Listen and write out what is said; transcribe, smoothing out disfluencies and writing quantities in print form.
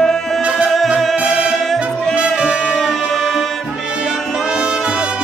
Es que envidian los